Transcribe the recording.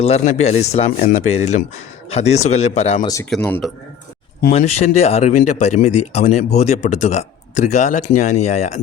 ഖിളർ നബി അലൈഹിസ്സലാം എന്ന പേരിലും ഹദീസുകളിൽ പരാമർശിക്കുന്നുണ്ട്. മനുഷ്യന്റെ അറിവിന്റെ പരിമിതി അവനെ ബോധ്യപ്പെടുത്തുക. ത്രികാലജ്ഞാനിയായ.